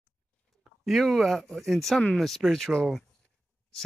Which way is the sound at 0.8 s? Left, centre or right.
Centre.